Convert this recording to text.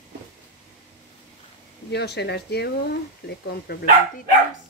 Yo se las llevo, le compro plantitas.